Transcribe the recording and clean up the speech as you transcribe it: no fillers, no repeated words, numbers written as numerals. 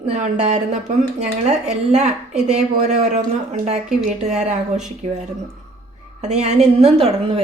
ഉണ്ടായിരുന്നപ്പം ഞങ്ങൾ എല്ലാം ഇതേപോലെ ഓരോന്ന് ഉണ്ടാക്കി വീട്ടുകാരാഘോഷിക്കുമായിരുന്നു. അത് ഞാൻ ഇന്നും തുടർന്ന്.